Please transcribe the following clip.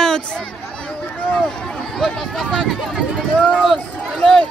Outs.